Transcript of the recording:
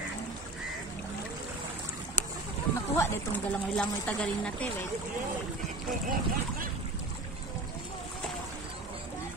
Nakuha ditong galangoy-langoy tagaling na te. Wait.